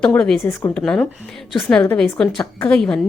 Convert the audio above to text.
కూడా వేసేసుకుంటున్నాను. చూస్తున్నారు కదా, వేసుకొని చక్కగా ఇవన్నీ.